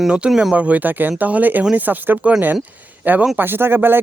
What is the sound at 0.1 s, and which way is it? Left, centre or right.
A man's voice, centre.